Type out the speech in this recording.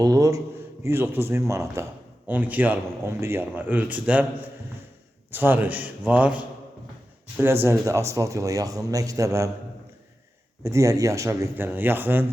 Olur 130 min manata. 12 yarımın 11 yarıma ölçüdə çıxarış var. Biləcəridə asfalt yola yaxın, məktəbə və digər iaşə obyektlərinə yaxın.